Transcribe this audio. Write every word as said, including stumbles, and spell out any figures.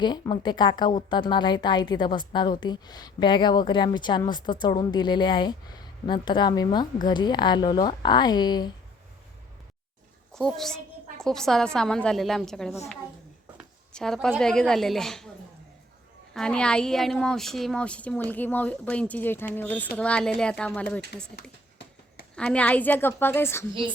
मग ते काका उतरणार आहेत, आई तिथं बसणार होती. बॅगा वगैरे आम्ही छान मस्त चढून दिलेले आहे. नंतर आम्ही मग घरी आलेलो आहे. खूप खूप सारा सामान झालेलं आहे आमच्याकडे बघा, चार पाच बॅगे झालेले आहे. आणि आई आणि मावशी, मावशीची मुलगी, माव बहीणची जेठाणी वगैरे सर्व आलेले आहेत आम्हाला भेटण्यासाठी. आणि आईच्या गप्पा काही संप.